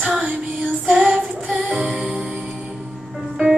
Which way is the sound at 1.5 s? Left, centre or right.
Right.